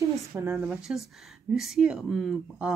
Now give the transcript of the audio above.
چھِ أسۍ وَنان، دَپان چھِس، یُس یہِ۔